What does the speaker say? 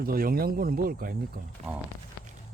또 영양분을 먹을 거 아닙니까? 어.